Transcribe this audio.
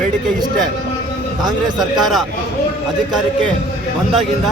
ಬೇಡಿಕೆ ಇಷ್ಟೇ, ಕಾಂಗ್ರೆಸ್ ಸರ್ಕಾರ ಅಧಿಕಾರಕ್ಕೆ ಬಂದಾಗಿಂದ.